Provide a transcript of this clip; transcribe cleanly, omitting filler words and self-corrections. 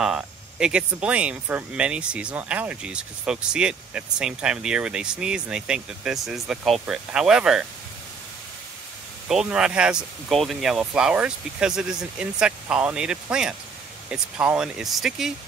It gets the blame for many seasonal allergies because folks see it at the same time of the year where they sneeze and they think that this is the culprit. However, goldenrod has golden yellow flowers because it is an insect-pollinated plant. Its pollen is sticky.